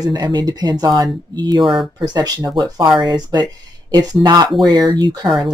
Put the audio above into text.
And I mean, it depends on your perception of what far is, but it's not where you currently